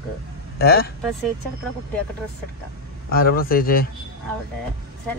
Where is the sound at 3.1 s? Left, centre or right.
Left.